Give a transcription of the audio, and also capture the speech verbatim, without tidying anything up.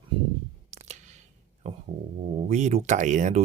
โอ้โหดูไก่นะดู